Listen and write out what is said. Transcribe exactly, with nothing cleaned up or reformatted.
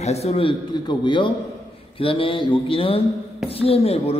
갈소를 낄 거고요. 그 다음에 여기는 씨엠 엘보를.